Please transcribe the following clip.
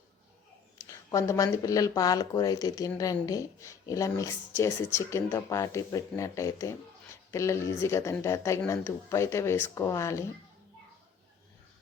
కొంతమంది పిల్లలు పాలకూర అయితే తినరండి. ఇలా మిక్స్ చేసి చికెన్తో పాటు పెట్టినట్టయితే పిల్లలు ఈజీగా తింటారు. తగినంత ఉప్పు అయితే వేసుకోవాలి.